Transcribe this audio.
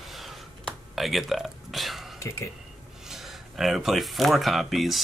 I get that. Kick it. I would play 4 copies.